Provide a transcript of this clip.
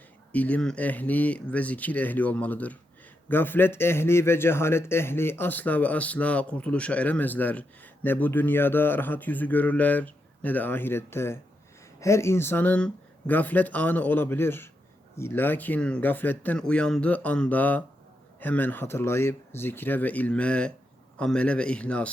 İlim ehli ve zikir ehli olmalıdır. Gaflet ehli ve cehalet ehli asla ve asla kurtuluşa eremezler. Ne bu dünyada rahat yüzü görürler ne de ahirette. Her insanın gaflet anı olabilir. Lakin gafletten uyandığı anda hemen hatırlayıp zikre ve ilme, amele ve ihlasa.